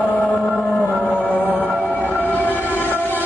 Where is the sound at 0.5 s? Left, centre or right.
Centre.